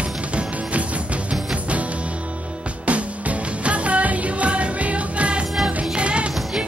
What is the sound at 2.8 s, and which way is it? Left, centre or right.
Music, right.